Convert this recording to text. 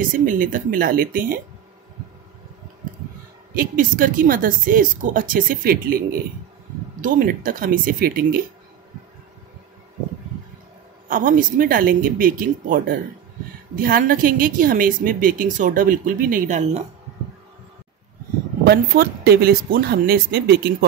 से मिलने तक मिला लेते हैं। एक बिस्कर की मदद से इसको अच्छे से फेंट लेंगे। 2 मिनट तक हम इसे फेंटेंगे। अब हम इसमें डालेंगे बेकिंग पाउडर। ध्यान रखेंगे कि हमें इसमें बेकिंग सोडा बिल्कुल भी नहीं डालना। 1/4 टेबल स्पून हमने इसमें बेकिंग पाउडर।